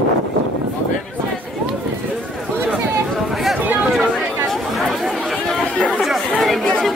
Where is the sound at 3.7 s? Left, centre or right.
Centre.